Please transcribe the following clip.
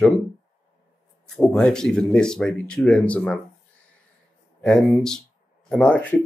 Jim, or perhaps even less, maybe 2 rands a month. And I actually